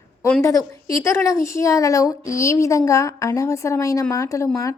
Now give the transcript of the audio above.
ఉండదు. ఇతరుల విషయాలలో ఈ విధంగా అనవసరమైన మాటలు.